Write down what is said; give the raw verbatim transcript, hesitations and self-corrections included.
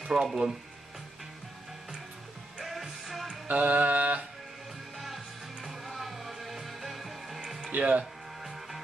Problem. Uh, yeah.